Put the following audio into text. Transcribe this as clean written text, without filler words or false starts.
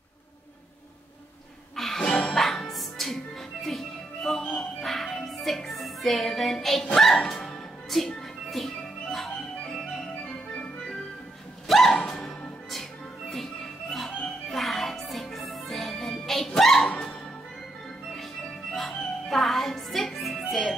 And bounce. 2, 3, 4, 5, 6, 7, 8. 2, 3, 4. 2, 3, 4, 5, 6, 7, 8. 3, 4, 5, 6, 7.